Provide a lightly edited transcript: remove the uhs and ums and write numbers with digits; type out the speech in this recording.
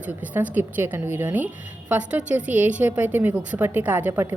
చూపిస్తాను, స్కిప్ చేయకండి వీడియోని. ఫస్ట్ వచ్చేసి ఏ షేప్ అయితే మీకు ఉక్సు పట్టి కాజా పట్టి.